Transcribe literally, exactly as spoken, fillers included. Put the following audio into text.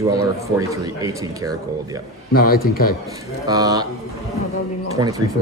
Jeweler, forty-three, eighteen karat gold, yeah. No, eighteen K. Uh, twenty-three.